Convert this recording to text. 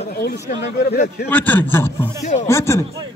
Olishgandan ko'ra O'tiring, Zohidbek. O'tiring.